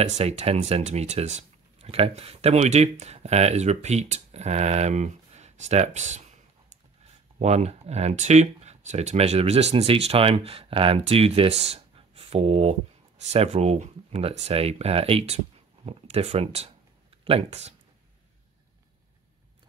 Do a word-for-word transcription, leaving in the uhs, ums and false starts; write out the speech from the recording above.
Let's say ten centimeters. Okay, then what we do uh, is repeat um, steps one and two. So to measure the resistance each time, and do this for several, let's say uh, eight different lengths.